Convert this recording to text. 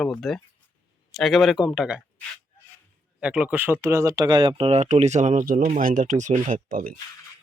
মধ্যে একেবারে কম টাকায় 1,70,000 টাকায় আপনারা ট্রলি চালানোর জন্য মাহিন্দ্রা 275 পাবেন।